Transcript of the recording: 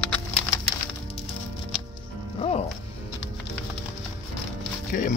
Oh. Okay,